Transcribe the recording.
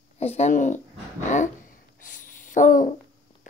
فسمع صوت.